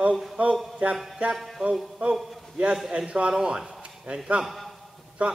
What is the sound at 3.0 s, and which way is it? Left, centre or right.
A man's voice, centre.